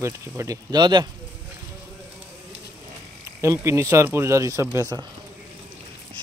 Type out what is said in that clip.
पेट की पाटी। जा दे। MP Nisarpur जा रही सब भैंसा।